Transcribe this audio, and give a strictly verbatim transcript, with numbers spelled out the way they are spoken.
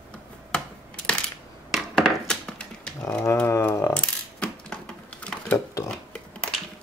Aa, katso.